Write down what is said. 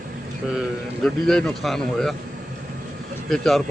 تے گڈی دا ہی نقصان ہویا۔ ایہہ چار۔